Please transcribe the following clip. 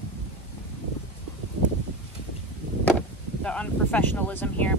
The unprofessionalism here.